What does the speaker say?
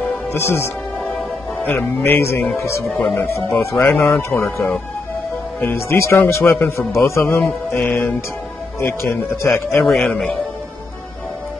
This is an amazing piece of equipment for both Ragnar and Torneko. It is the strongest weapon for both of them, and it can attack every enemy.